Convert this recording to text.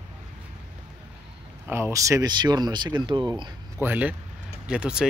ଆଉ ସେ ବି ସିଓର ନୁହେଁ ସେ, କିନ୍ତୁ କହିଲେ ଯେହେତୁ ସେ।